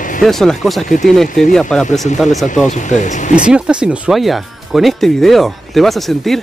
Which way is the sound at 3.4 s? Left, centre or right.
Centre.